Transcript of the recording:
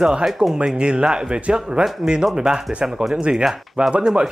Giờ hãy cùng mình nhìn lại về chiếc Redmi Note 13 để xem nó có những gì nha. Và vẫn như mọi